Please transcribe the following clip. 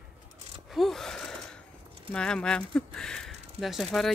Mai am, mai am. Dar și afară.